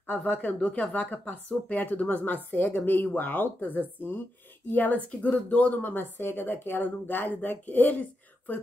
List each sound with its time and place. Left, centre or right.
0.6 s speech: left
5.8 s speech: left